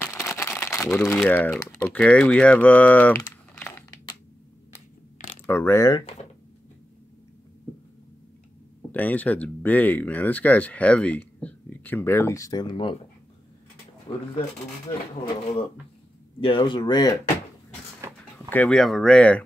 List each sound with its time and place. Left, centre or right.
0.0 s crumpling: centre
0.8 s speech: centre
3.2 s typing: centre
5.5 s speech: centre
8.9 s speech: centre
14.1 s speech: left
16.3 s speech: left
18.0 s a sound: centre
18.5 s speech: centre